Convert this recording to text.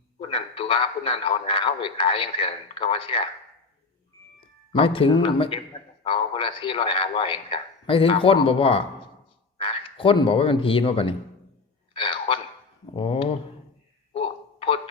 ผู้นั้นตั๋ว ผู้นั้นเอาหน้าเฮาไปขายจั่งซี้ก็มาเชียร์ หมายถึง เก็บเงินเขาผู้ละ 400 500 จั่งซี้ หมายถึงคนบ่พ่อ นะ คนบ่ ว่ามันผีเนาะบัดนี้ เออ คน โอ้ ผู้